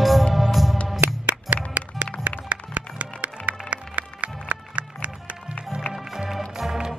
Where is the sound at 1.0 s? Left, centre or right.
Right.